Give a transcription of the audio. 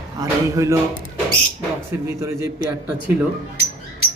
আর এই হইল বক্সের ভিতরে যে পেয়ারটা ছিল।